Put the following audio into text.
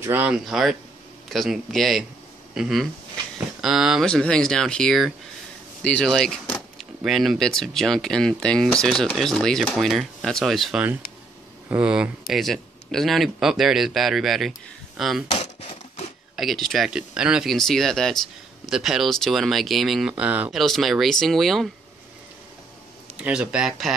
Drawn heart, because I'm gay. There's some things down here. These are like random bits of junk and things. There's a laser pointer. That's always fun. Oh, is it? Doesn't have any. Oh, there it is. Battery. I get distracted. I don't know if you can see that. That's the pedals to one of my gaming pedals to my racing wheel. There's a backpack.